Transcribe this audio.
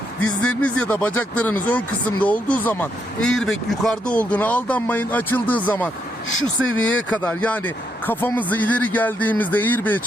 Dizleriniz ya da bacaklarınız ön kısımda olduğu zaman airbag yukarıda olduğuna aldanmayın. Açıldığı zaman şu seviyeye kadar, yani kafamızı ileri geldiğimizde airbag.